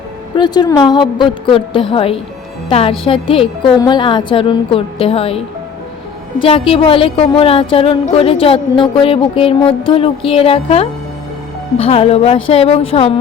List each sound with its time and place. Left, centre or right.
0.3 s a woman's voice: centre
6.4 s a woman's voice: centre